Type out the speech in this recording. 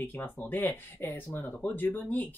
いきますので、そのようなところ十分に。